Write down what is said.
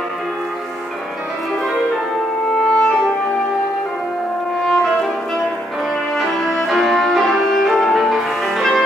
(no speech)